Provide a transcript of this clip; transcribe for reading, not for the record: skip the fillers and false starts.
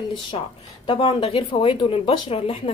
للشعر. طبعا ده غير فوائده للبشرة اللي إحنا.